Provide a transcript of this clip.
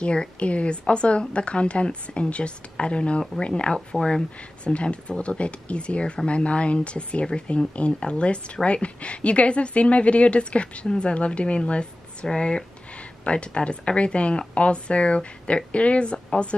Here is also the contents in just, I don't know, written out form. Sometimes it's a little bit easier for my mind to see everything in a list, right? You guys have seen my video descriptions. I love doing lists, right? But that is everything. Also, there is also